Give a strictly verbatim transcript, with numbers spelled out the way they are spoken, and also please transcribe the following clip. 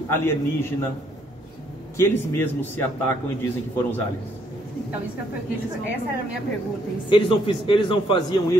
Alienígena que eles mesmos se atacam e dizem que foram os aliens? Então, isso que eu, isso, essa era a minha pergunta em si. Eles não, fiz, eles não faziam isso.